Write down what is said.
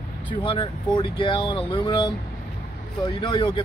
240 gallon aluminum. So you know you'll get